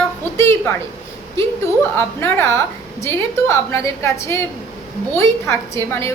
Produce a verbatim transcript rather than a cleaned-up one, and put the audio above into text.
হতেই পারে, কিন্তু আপনারা যেহেতু আপনাদের কাছে বই থাকছে, মানে।